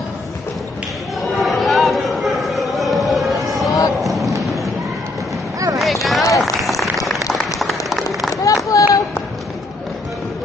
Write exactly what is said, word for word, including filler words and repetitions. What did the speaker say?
There you go. Get up, Blue.